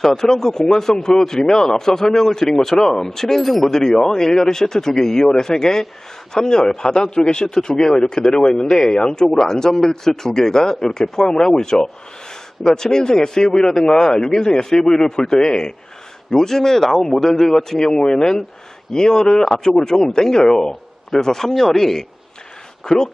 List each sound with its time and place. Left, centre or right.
0.0 s a man's voice: centre